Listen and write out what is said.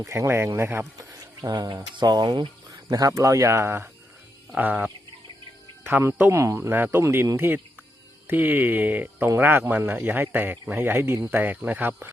แข็งแรงนะครับ สองนะครับเราอย่า ทำตุ้มนะตุ้มดิน ที่ตรงรากมันนะอย่าให้แตกนะอย่าให้ดินแตกนะครับ